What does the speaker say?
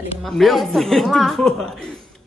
Uma Meu peça, vamos lá. Porra.